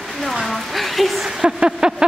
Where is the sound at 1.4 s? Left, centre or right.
Centre.